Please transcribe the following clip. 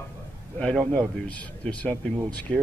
I don't know. There's something a little scary.